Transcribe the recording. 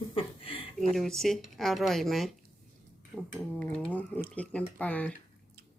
ดูสิอร่อยไหม โอ้โห มีพริกน้ำปลา